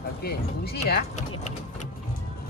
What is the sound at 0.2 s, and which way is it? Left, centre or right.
Speech, left.